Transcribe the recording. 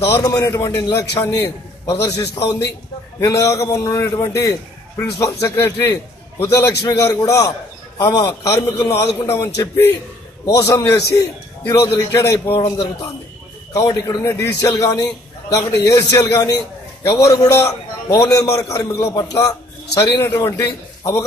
దారుణమైనటువంటి నిర్లక్ష్యాన్ని ప్రదర్శిస్తూ ఉంది. నిన్నగాక మొన్న ఉన్నటువంటి ప్రిన్సిపల్ సెక్రటరీ ఉదయలక్ష్మి గారు కూడా ఆమె కార్మికులను ఆదుకుంటామని చెప్పి మోసం చేసి ఈరోజు రిటైర్డ్ అయిపోవడం జరుగుతుంది. కాబట్టి ఇక్కడ ఉన్న డీసీఎల్ కానీ లేకుంటే ఏసీఎల్ కానీ ఎవరు కూడా భవన నిర్మాణ కార్మికుల పట్ల సరైనటువంటి అవగాహన.